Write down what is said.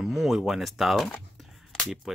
Muy buen estado. Y pues.